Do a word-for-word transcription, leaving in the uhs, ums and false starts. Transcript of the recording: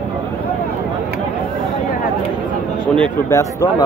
উনি একটু ব্যস্ত, আমরা।